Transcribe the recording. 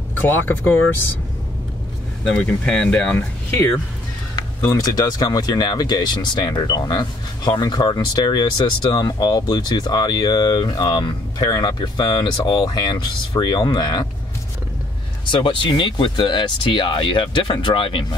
Clock, of course. Then we can pan down here. The Limited does come with your navigation standard on it. Harman Kardon stereo system, all Bluetooth audio, pairing up your phone, it's all hands-free on that. So what's unique with the STI, you have different driving modes.